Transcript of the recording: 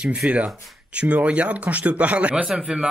Tu me fais là. Tu me regardes quand je te parle. Moi ça me fait marrer.